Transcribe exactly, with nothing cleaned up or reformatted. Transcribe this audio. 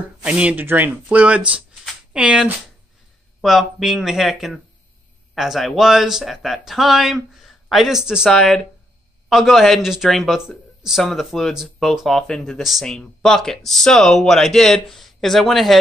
I needed to drain the fluids, and, well, being the hick and as I was at that time, I just decided I'll go ahead and just drain both some of the fluids both off into the same bucket. So what I did is I went ahead